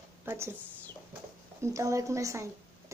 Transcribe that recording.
Pode ser. Então vai começar em